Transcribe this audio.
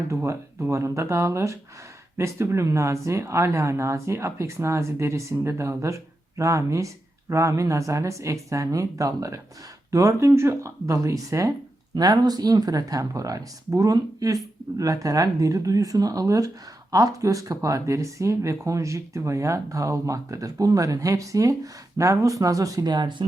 Duvarında dağılır. Vestibulum nasi, ala nasi, apex nasi derisinde dağılır. Rami nasales externi dalları. Dördüncü dalı ise nervus infratemporalis. Burun üst lateral deri duyusunu alır. Alt göz kapağı derisi ve konjüktivaya dağılmaktadır. Bunların hepsi nervus nasociliaris'in.